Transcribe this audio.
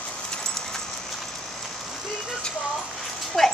Did he just fall? Quit.